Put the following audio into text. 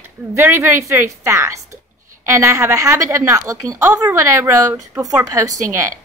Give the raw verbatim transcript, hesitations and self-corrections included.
very, very, very fast. And I have a habit of not looking over what I wrote before posting it.